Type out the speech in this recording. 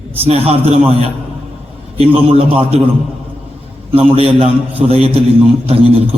സ്നേഹാർദ്രമായ ഇമ്പമുള്ള പാട്ടുകളും നമ്മുടെയെല്ലാം ഹൃദയത്തിൽ നിന്നും തങ്ങി നിൽക്കും.